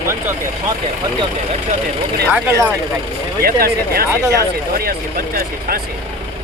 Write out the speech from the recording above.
75, 76, 77, 78, 79, 81, 82, 83, 84, 85, 86.